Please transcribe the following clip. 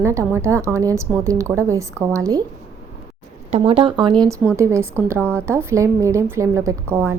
టమాటా onion స్మూతీని కూడా వేసుకోవాలి. టమాటా onion smoothie వేసుకున్న తర్వాత ఫ్లేమ్ మీడియం ఫ్లేమ్లో పెట్టుకోవాలి.